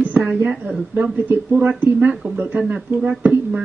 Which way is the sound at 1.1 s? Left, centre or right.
Right.